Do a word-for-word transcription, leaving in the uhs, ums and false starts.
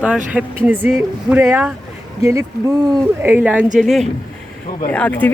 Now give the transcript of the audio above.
Hepinizi buraya gelip bu eğlenceli aktivite.